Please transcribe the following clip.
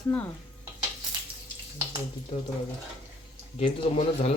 ना. तिथं होतं माझं. घे, तुझं मनच झालं.